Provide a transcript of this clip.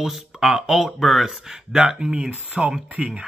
outburst, that means something